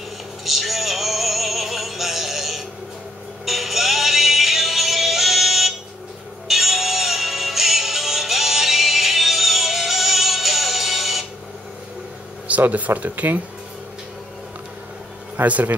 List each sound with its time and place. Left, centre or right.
0.5 s music: centre
12.4 s speech: right
15.4 s speech: right